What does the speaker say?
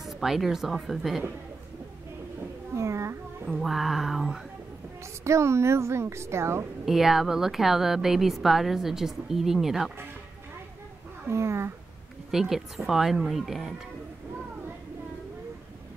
Spiders off of it. Yeah. Wow. Still moving still. Yeah, but look how the baby spiders are just eating it up. Yeah. I think it's finally dead.